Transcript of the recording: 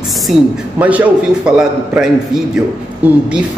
Sim, mas já ouviu falar do Prime Video? Um